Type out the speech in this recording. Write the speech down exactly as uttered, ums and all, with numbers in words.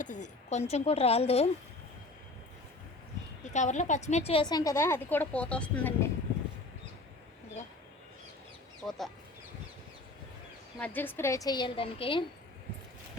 కొంచెం కూడా రాలదు. ఈ కవర్లో పచ్చిమిర్చి వేసాం కదా, అది కూడా పూత వస్తుందండి. ఇదిగో పూత. మజ్జిగ స్ప్రే చేయాలి దానికి.